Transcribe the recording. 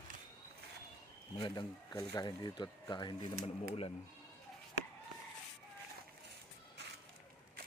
Magandang kalagayan dito at hindi naman umuulan.